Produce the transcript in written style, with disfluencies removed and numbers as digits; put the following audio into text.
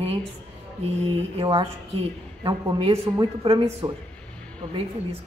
E eu acho que é um começo muito promissor. Estou bem feliz.